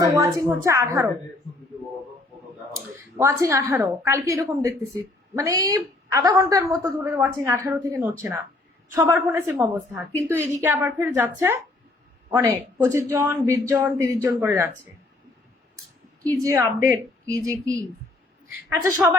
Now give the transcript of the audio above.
Watching হচ্ছে 18, watching 18। কালকে এরকম দেখতেছি, মানে আধা ঘন্টার মতো ধরে ওয়াচিং 18 থেকে নড়ছে না, সবার ফোনে সেম অবস্থা। কিন্তু এদিকে আবার ফের যাচ্ছে অনেক, 25 জন, 20 জন, 30 জন করে যাচ্ছে। কি যে আপডেট, কি যে কি। আচ্ছা সবাই।